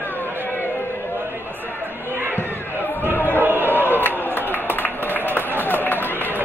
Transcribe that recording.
La sortie.